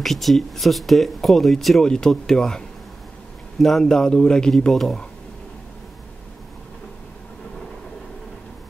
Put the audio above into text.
吉、そして河野一郎にとっては、なんだあの裏切り者。